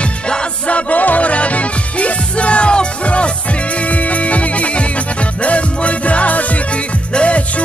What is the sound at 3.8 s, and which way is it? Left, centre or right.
Music, left.